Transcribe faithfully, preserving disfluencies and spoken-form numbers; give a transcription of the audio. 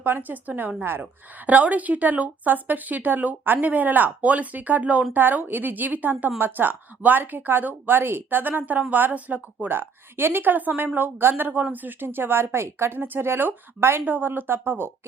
పనిచేస్తూనే ఉన్నారు. Rowdy షీటర్లు, suspect షీటర్లు అన్ని వేళలా పోలీస్ రికార్డులో ఉంటారు. ఇది జీవితాంతం మచ్చ. వారికే కాదు, వారి తదనంతరం వారసులకు కూడా. ఎన్నికల సమయంలో గందరగోళం సృష్టించే వారిపై కఠిన చర్యలు, బైండోవర్లు తప్పవు.